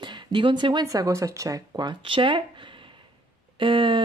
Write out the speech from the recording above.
Di conseguenza cosa c'è qua? C'è